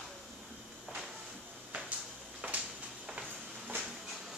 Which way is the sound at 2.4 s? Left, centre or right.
Right.